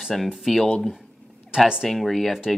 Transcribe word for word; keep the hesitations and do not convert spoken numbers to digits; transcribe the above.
Some field testing where you have to